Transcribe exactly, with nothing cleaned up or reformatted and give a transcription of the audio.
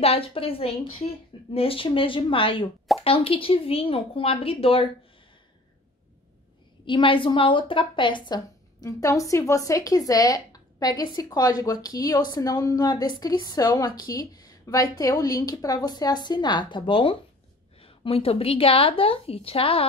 Dar de presente neste mês de maio. É um kit vinho com abridor e mais uma outra peça. Então, se você quiser, pega esse código aqui, ou se não, na descrição aqui vai ter o link para você assinar, tá bom? Muito obrigada e tchau!